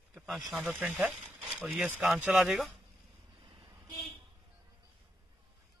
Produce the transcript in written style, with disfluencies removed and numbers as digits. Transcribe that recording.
कितना शानदार प्रिंट है। और ये इसका आंचल आ जाएगा।